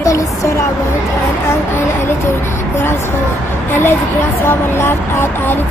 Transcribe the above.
Tell a story about an ant and a little grasshopper. A little grasshopper lived at a little.